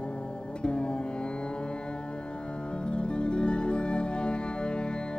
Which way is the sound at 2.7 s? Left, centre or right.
Left.